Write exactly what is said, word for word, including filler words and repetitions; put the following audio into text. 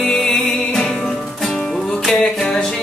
O que é que a gente